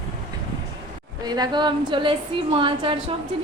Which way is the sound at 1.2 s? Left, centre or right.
Centre.